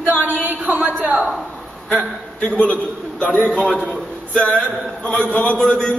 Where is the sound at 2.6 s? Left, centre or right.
Left.